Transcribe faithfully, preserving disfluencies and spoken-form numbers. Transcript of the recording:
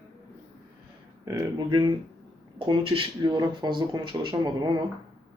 Bugün konu çeşitliliği olarak fazla konu çalışamadım ama.